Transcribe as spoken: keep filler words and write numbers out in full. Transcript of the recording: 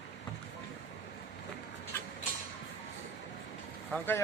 Kanka.